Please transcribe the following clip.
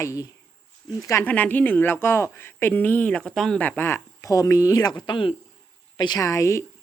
การพนันที่หนึ่งเราก็เป็นหนี้เราก็ต้องแบบว่า พอมีเราก็ต้อง ไปใช้